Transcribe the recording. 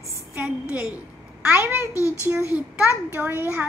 Said Dilly. I will teach you. He taught Dory how